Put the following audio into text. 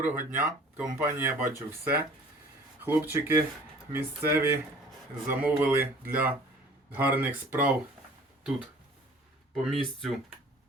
Доброго дня, компанія "Бачу все". Хлопчики місцеві замовили для гарних справ тут по місцю.